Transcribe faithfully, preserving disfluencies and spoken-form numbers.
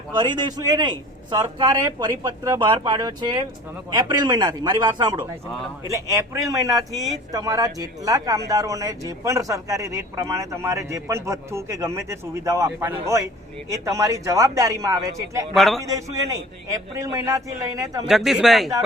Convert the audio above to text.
કરી દઈશું એ નહીં, સરકારે પરિપત્ર બહાર પાડ્યો છે એપ્રિલ મહિનાથી. મારી વાત સાંભળો, એટલે એપ્રિલ મહિનાથી તમારા જેટલા કામદારોને જે પણ સરકારી રેટ પ્રમાણે તમારે જે પણ ભથ્થું કે ગમે તે સુવિધાઓ આપવાની હોય એ તમારી જવાબદારીમાં આવે છે. એટલે આપી દઈશું એ નહીં, એપ્રિલ મહિનાથી લઈને તમે જે જગદીશભાઈ. કામદારો.